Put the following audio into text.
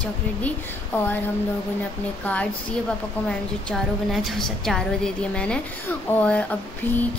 Chocolate दी और हम लोगों ने अपने कार्ड्स दिए पापा को। मैंने जो चारों बनाए थे वो सब चारों दे दिए मैंने। और अभी।